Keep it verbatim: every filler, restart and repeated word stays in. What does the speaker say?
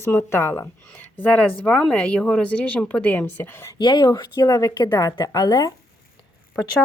Змотала. Зараз з вами його розріжемо, подивимося. Я його хотіла викидати, але почала.